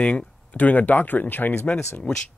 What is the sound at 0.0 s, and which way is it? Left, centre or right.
Speech, left.